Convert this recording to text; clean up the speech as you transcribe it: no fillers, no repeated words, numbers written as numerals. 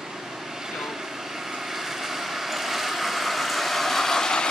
So.